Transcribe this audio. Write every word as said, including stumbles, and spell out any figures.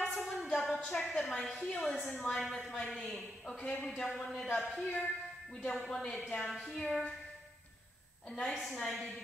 I also want to double check that my heel is in line with my knee. Okay, we don't want it up here. We don't want it down here. A nice ninety